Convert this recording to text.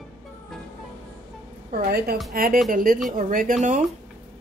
All right, I've added a little oregano.